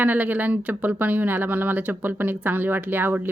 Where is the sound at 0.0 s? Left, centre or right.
Right.